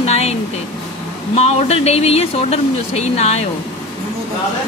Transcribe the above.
نه آهي هن تي. مان آرڊر ڏيئي وئي هئس، آرڊر منهنجو صحيح نه آيو.